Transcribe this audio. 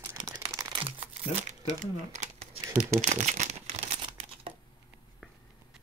Nope, definitely not.